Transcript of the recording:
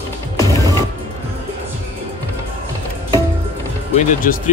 We ended just 3